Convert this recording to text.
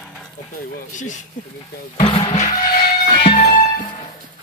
I'll tell you what, when them cows.